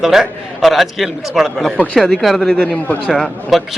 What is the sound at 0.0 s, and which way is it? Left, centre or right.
A man's voice, centre.